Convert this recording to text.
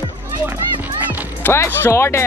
भाई शॉट है।